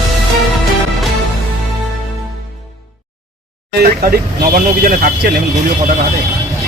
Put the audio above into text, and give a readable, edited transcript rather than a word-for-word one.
তারিখ নবান্ন অভিযানে থাকছেন এবং দলীয় পতাকা হাতে।